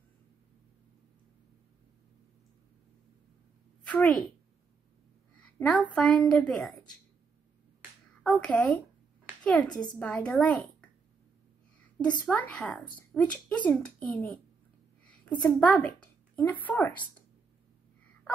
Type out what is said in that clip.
3. Now find the village. Okay, here it is by the lake. This one house, which isn't in it, it's above it, in a forest.